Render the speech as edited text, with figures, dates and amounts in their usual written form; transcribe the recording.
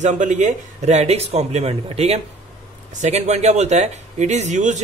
Example ये radix complement का, ठीक है। सेकंड पॉइंट क्या बोलता है, it is used